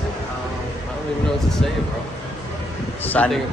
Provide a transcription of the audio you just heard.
I don't even know what to say, bro. Sign.